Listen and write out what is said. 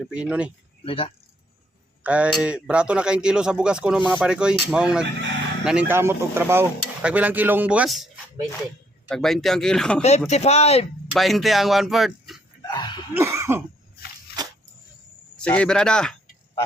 Pipino ni. Lita. Kay brato na kayong kilo sa bugas kuno, mga parekoy, maong naningkamot og trabaho. Tagpilang kilong bugas? 20. Tag 20 ang kilo. 55. 20 ang one fourth. Sige, brada.